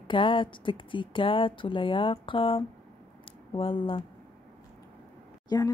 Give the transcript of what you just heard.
وتكتيكات ولياقة والله. يعني.